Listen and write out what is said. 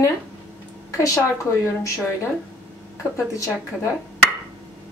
Kaşar koyuyorum şöyle. Kapatacak kadar.